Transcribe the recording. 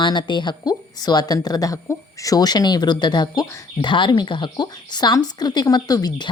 ಸಮಾನತೆ ಹಕ್ಕು, ಸ್ವಾತಂತ್ರ್ಯದ ಹಕ್ಕು, ಶೋಷಣೆಯ ವಿರುದ್ಧದ ಹಕ್ಕು, ಧಾರ್ಮಿಕ ಹಕ್ಕು, ಸಾಂಸ್ಕೃತಿಕ ಮತ್ತು ವಿದ್ಯಾ.